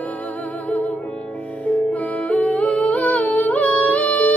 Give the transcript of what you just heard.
Ooh.